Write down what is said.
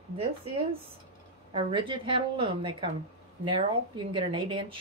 This is a rigid heddle loom. They come narrow. You can get an 8-inch